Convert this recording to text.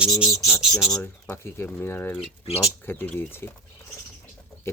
আমি আজকে আমার পাখিকে মিনারেল ব্লক খেতে দিয়েছি।